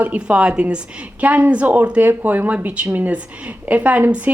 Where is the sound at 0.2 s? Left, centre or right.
Centre.